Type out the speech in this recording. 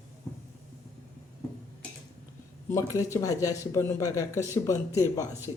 मकलीची भाजी अशी बनवून बघा कशी बनते बा अशी.